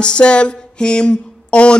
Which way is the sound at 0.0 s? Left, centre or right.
Left.